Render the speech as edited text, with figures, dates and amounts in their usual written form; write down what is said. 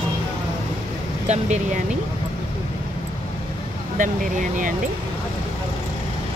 దమ్ బిర్యానీ, దమ్ బిర్యానీ అండి.